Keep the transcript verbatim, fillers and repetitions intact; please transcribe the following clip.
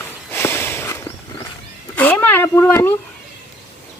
એ મારે પૂરવાની.